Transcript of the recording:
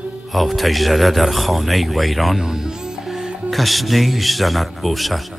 آتش زده در خانه ویران، کس نیست زند بوسه.